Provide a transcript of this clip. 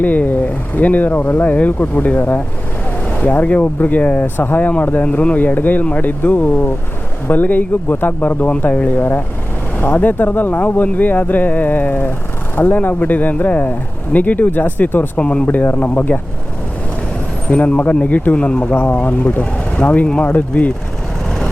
ಏನಿದ್ದಾರೆ ಅವರೆಲ್ಲ ಹೇಳ್ಕೊಟ್ಬಿಟ್ಟಿದ್ದಾರೆ. ಯಾರಿಗೆ ಒಬ್ರಿಗೆ ಸಹಾಯ ಮಾಡಿದೆ ಅಂದ್ರೂ ಎಡಗೈಲಿ ಮಾಡಿದ್ದು ಬಲಗೈಗೂ ಗೊತ್ತಾಗಬಾರ್ದು ಅಂತ ಹೇಳಿದ್ದಾರೆ. ಅದೇ ಥರದಲ್ಲಿ ನಾವು ಬಂದ್ವಿ. ಆದರೆ ಅಲ್ಲೇನಾಗ್ಬಿಟ್ಟಿದೆ ಅಂದರೆ ನೆಗೆಟಿವ್ ಜಾಸ್ತಿ ತೋರಿಸ್ಕೊಂಬಂದ್ಬಿಟ್ಟಿದ್ದಾರೆ ನಮ್ಮ ಬಗ್ಗೆ. ಈ ನನ್ನ ಮಗ ನೆಗೆಟಿವ್ ನನ್ನ ಮಗ ಅಂದ್ಬಿಟ್ಟು ನಾವು ಹಿಂಗೆ ಮಾಡಿದ್ವಿ.